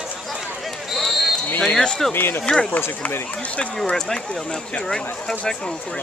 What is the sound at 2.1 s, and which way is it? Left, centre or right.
Speech, left.